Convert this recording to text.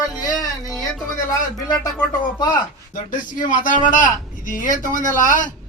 ಅಲ್ಲಿ ನೀ ಏನ್ ತಗೊಂಡಿಲ್ಲ, ಬಿಲ್ ಅಟ್ಟ ಕೊಟ್ಟು ಹೋಗಪ್ಪ. ದೊಡ್ಡಸ್ಗೆ ಮಾತಾಡಬೇಡ. ಇದು ಏನ್ ತಗೊಂಡಿಲ್ಲ.